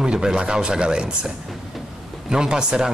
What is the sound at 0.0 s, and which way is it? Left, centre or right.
A man's voice, centre.